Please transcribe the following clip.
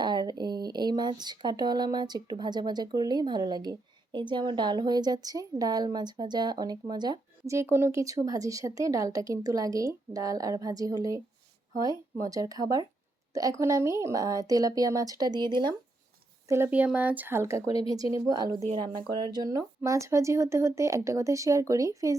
আর এই মাছ, কাঁটাওয়ালা মাছ একটু ভাজা ভাজা করলেই ভালো লাগে। এই যে আমার ডাল হয়ে যাচ্ছে, ডাল মাছ ভাজা অনেক মজা। যে কোনো কিছু ভাজির সাথে ডালটা কিন্তু লাগেই, ডাল আর ভাজি হলে হয় মজার খাবার। তো এখন আমি তেলাপিয়া মাছটা দিয়ে দিলাম। তেলাপিয়া মাছ হালকা করে ভেজে নেব আলু দিয়ে রান্না করার জন্য। মাছ ভাজি হতে হতে একটা কথা শেয়ার করি।